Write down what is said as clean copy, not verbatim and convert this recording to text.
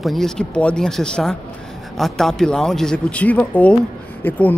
Companhias que podem acessar a TAP Lounge executiva ou